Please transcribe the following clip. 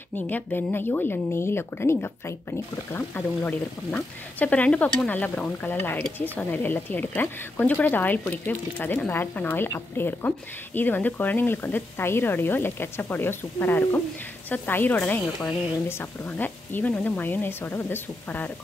நீங்கள் வெண்ணெயோ இல்லை நெய்யில் கூட நீங்கள் ஃப்ரை பண்ணி கொடுக்கலாம், அது உங்களுடைய விருப்பம் தான். ஸோ இப்போ ரெண்டு பக்கமும் நல்லா ப்ரௌன் கலரில் ஆகிடுச்சு. ஸோ நான் இது எல்லாத்தையும் எடுக்கிறேன். கொஞ்சம் கூட இது ஆயில் பிடிக்கவே பிடிக்காது, நம்ம ஆட் பண்ண ஆயில் அப்படியே இருக்கும். இது வந்து குழந்தைங்களுக்கு வந்து தயிரோடையோ இல்லை கெச்சப்போடையோ சூப்பராக இருக்கும். ஸோ தயிரோட தான் எங்கள் குழந்தைங்க விரும்பி சாப்பிடுவாங்க. ஈவன் வந்து மயோனைஸோட வந்து சூப்பராக இருக்கும்.